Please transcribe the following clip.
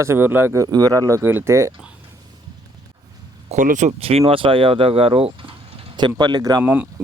వివరాల్లోకి వెళితే కొలుసు శ్రీనివాసరావు యాదవ్ గారు, తెంపల్లి గ్రామం,